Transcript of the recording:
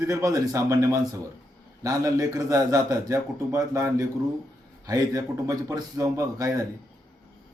निर्माण झाली सामान्य माणसावर. लहान लहान लेकरं जातात. ज्या कुटुंबात लहान लेकरू आहे त्या कुटुंबाची परिस्थिती जाऊन बघा काय झाली.